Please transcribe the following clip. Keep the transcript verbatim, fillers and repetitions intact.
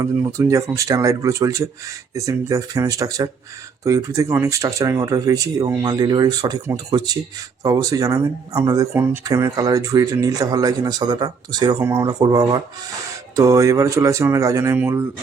আমাদের নতুন যে এখন স্ট্যান্ড লাইটগুলো চলছে এস এম ফ্রেমের স্ট্রাকচার। তো ইউটিউব থেকে অনেক স্ট্রাকচার আমি অর্ডার পেয়েছি এবং মাল ডেলিভারি সঠিক মতো করছি। তো অবশ্যই জানাবেন আপনাদের কোন ফ্রেমের কালারের ঝুড়িটা নীলটা ভালো লাগছে না সাদাটা, তো সেরকম আমরা করবো আবার। তো এবারে চলে আসি আমাদের গাজনের মূল।